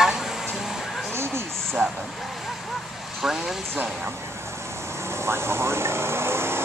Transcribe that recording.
1987 Trans Am. Michael Hardy.